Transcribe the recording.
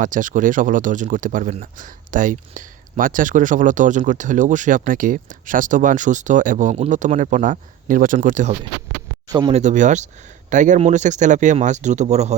মাছ চাষ করে সফলতা অর্জন করতে পারবেন না। তাই মাছ চাষ করে সফলতা অর্জন করতে হলে অবশ্যই আপনাকে স্বাস্থ্যবান, সুস্থ এবং উন্নত মানের পোনা নির্বাচন করতে হবে। সম্মানিত viewers, tiger monosex tilapia মাছ দ্রুত বড় হয়।